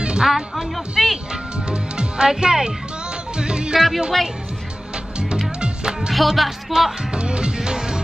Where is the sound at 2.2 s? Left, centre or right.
Right.